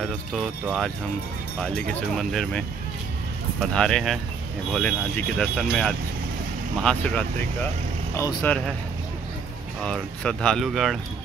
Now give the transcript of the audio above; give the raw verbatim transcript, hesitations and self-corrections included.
दोस्तों, तो आज हम पाली के शिव मंदिर में पधारे हैं भोलेनाथ जी के दर्शन में। आज महाशिवरात्रि का अवसर है और श्रद्धालुगण।